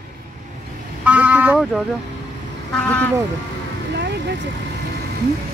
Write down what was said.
جتی لاؤ جا، جا۔ جتی لاؤ جا۔